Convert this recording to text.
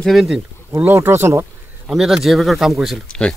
17, 16-18 চনত আমি এটা জিঅ' বেগৰ কাম কৰিছিলোঁ।